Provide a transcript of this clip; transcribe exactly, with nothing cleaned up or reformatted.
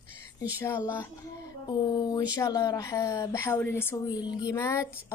إن شاء الله. وإن شاء الله راح بحاول إني أسوي الجيمات.